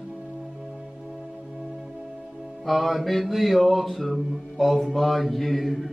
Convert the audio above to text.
I'm in the autumn of my years.